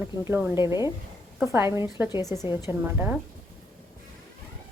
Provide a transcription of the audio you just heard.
మనకి ఇంట్లో ఉండేవే ఒక 5 మినిట్స్లో చేసేసేయచ్చు అనమాట.